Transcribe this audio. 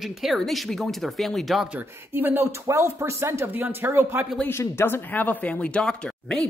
Care and they should be going to their family doctor, even though 12% of the Ontario population doesn't have a family doctor. Maybe.